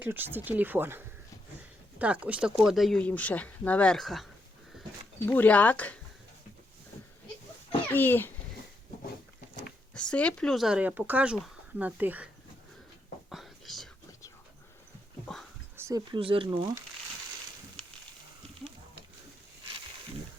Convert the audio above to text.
Виключиться телефон. Так, ось такого даю їм ще наверха буряк. І сиплю, зараз я покажу на тих. О, якесь облетіло. О, сиплю зерно.